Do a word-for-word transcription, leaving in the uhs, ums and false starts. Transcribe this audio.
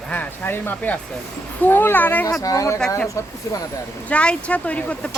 হ্যাঁ, শাড়ির মাপে আছে। ফুল আড়াই হাত বহর দেখেন। সবকিছু বানাতে পারবেন। যা ইচ্ছা তৈরি করতে।